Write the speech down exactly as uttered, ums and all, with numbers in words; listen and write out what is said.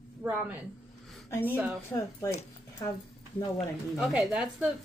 Ramen. I need So. to, like, have know what I'm eating. Okay, that's the